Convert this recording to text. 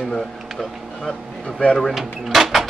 The veteran.